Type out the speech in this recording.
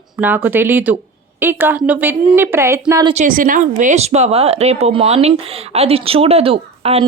నాకు తెలీదు. ఇక నువ్వెన్ని ప్రయత్నాలు చేసినా వేస్ట్ బావా, రేపు మార్నింగ్ అది చూడదు అని.